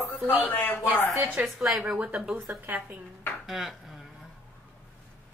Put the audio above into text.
Sweet and citrus flavor with a boost of caffeine. Mm-mm.